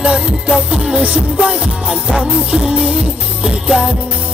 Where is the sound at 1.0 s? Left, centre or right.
Right.